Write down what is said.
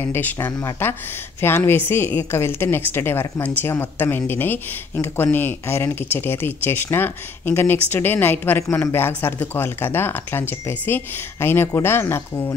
ఎండేసిన అనమాట. ఫ్యాన్ వేసి ఇంకా వెళ్తే నెక్స్ట్ డే వరకు మంచిగా మొత్తం ఎండినాయి. ఇంకా కొన్ని ఐరన్కి ఇచ్చేటి అయితే ఇచ్చేసిన. ఇంకా next day night వరకు మనం బ్యాగ్ సర్దుకోవాలి కదా అట్లా అని చెప్పేసి, అయినా కూడా నాకు.